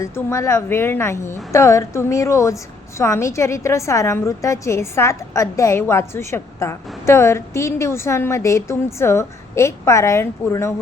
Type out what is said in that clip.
तुम्हाला वेळ नाही तर तुम्ही रोज स्वामी चरित्र सारामृताचे 7 अध्याय वाचू शकता. तर 3 दिवसांमध्ये तुमचं एक पारायण पूर्ण.